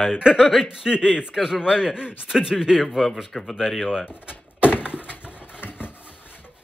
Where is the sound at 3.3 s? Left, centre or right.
Centre.